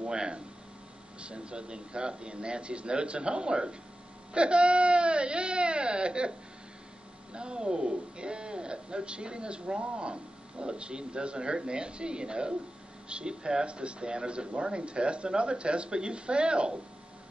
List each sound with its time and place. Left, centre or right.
0.0 s a man's voice: right
7.3 s a man's voice: right